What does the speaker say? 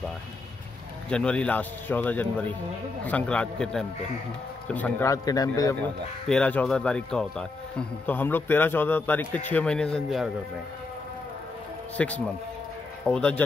जनवरी last 14 जनवरी संक्रांत के time पे, जब संक्रांत के टाइम पे जब 13-14 तारीख का होता है तो हम लोग 13-14 तारीख के 6 महीने से इंतजार करते हैं, 6 मंथ। और उधर।